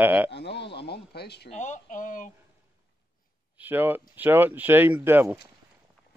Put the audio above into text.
I know I'm on the pastry. Uh-oh. Show it, shame the devil.